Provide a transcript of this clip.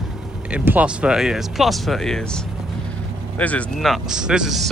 In plus 30 years. Plus 30 years. This is nuts. This is